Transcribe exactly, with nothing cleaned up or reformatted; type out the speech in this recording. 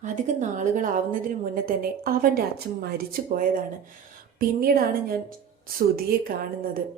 അധികം നാളുകളാവുന്നതിന് മുന്നേ തന്നെ അവന്റെ അച്ഛൻ മരിച്ചു പോയതാണ്. പിന്നീടാണ് ഞാൻ സുധിയെ കാണുന്നത്.